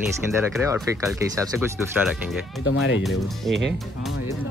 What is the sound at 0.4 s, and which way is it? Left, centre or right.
Speech, centre.